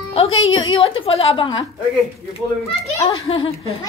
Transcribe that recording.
Okay, you want to follow Abang, ah? Okay, you follow me.